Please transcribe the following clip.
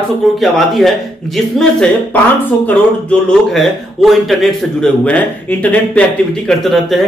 करोड़ की आबादी है, जिसमें से 500 करोड़ जो लोग हैं वो इंटरनेट से जुड़े हुए हैं, इंटरनेट पे एक्टिविटी करते रहते हैं।